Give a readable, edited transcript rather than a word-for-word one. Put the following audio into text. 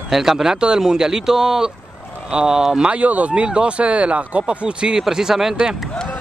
El campeonato del Mundialito, mayo 2012 de la Copa Food City precisamente.